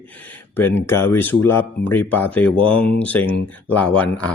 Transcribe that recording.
Ben gawe sulap mripate wong sing lawan.